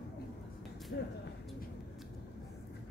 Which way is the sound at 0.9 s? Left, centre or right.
Left.